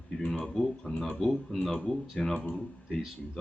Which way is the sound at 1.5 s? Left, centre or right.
Left.